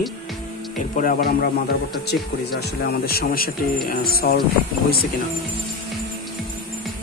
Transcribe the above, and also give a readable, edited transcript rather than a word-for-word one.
এরপরে আবার আমরা মাদারবোর্ডটা চেক করি যে আসলে আমাদের সমস্যাটি সলভ হয়েছে কিনা।